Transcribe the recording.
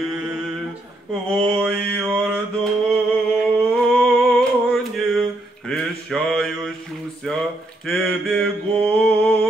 Во Иордане, крещающуся Тебе,